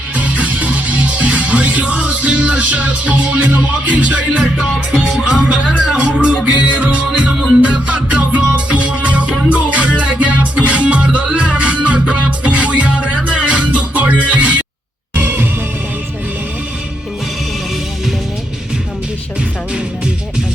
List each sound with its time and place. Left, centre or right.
0.2 s music: right
4.5 s speech: centre
6.0 s music: right
15.1 s music: right